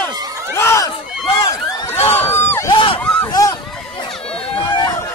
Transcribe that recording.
Раз! Раз! Раз! Раз! Раз!